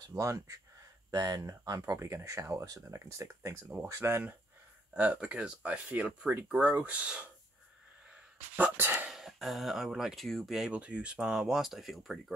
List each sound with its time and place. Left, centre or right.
0.1 s speech: right
1.1 s speech: right
4.9 s speech: centre
8.1 s a sound: centre
9.1 s speech: centre
10.7 s speech: centre